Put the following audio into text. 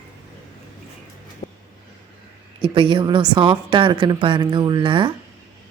இப்போ எவ்வளோ சாஃப்டாக இருக்குன்னு பாருங்கள் உள்ளே.